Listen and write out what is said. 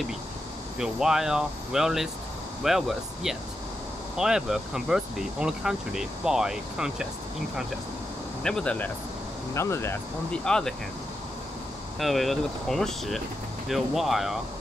比，就 while, whilst, whereas, yet. However, conversely, on the contrary, by contrast, in contrast, nevertheless, nonetheless, on the other hand。还有一个这个同时，就 while。